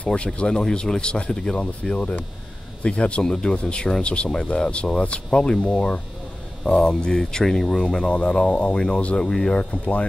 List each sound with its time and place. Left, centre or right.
0.0 s speech: left
1.6 s speech: left
3.3 s speech: centre; by 6.9 s left
6.9 s speech: centre
9.6 s speech: left